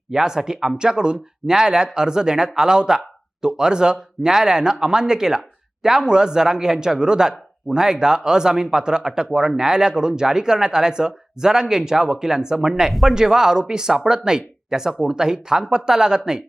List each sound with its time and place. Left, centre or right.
0.1 s speech: centre